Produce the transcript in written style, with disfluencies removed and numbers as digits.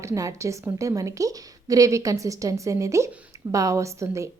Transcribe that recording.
Add చేసుకుంటే మనకి gravy consistency అనేది బాగా వస్తుంది.